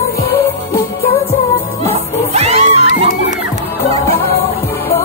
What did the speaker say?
느껴져. Must be something.